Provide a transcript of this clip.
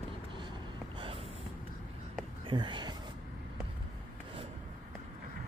Here.